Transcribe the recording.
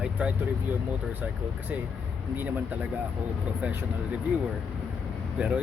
I try to review a motorcycle kasi hindi naman talaga ako professional reviewer. Pero